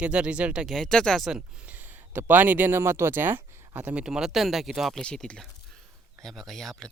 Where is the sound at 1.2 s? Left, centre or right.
Centre; by 4.0 s right.